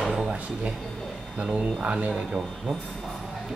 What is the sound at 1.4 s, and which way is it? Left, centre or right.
A man's voice, right.